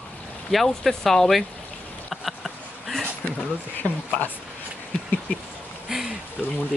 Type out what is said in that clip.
Ya usted sabe. No los dejen en paz. Todo el mundo.